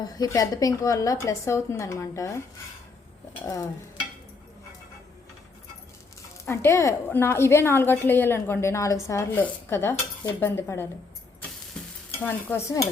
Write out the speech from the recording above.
ఈ పెద్ద పెంకు వల్ల ప్లస్ అవుతుందన్నమాట. అంటే ఇవే 4 అట్లు వేయాలనుకోండి, 4 సార్లు కదా ఇబ్బంది పడాలి. అందుకోసం.